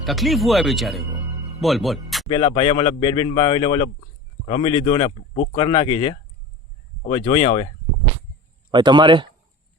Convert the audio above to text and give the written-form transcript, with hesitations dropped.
तकलीफ हुआ है बेचारे को। बोल बोल। પેલા ભાઈએ મતલબ બેડમિન્ટનમાં એટલે મતલબ રમી લીધું અને બુક કરી નાખી છે. હવે જોઈએ હવે. ભાઈ, તમારે?